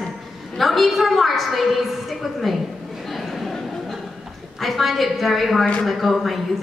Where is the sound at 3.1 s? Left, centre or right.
Centre.